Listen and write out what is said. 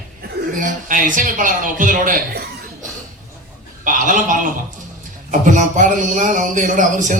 நான் இசையமைப்பாளரோட ஒப்புதலோடு அதெல்லாம் பாடலாமா? அப்ப நான் பாடணும்னா நான் வந்து என்னோட அவர் சேர்ந்து.